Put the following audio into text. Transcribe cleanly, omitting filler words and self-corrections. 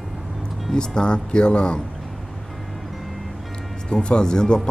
E está aquela... Estão fazendo a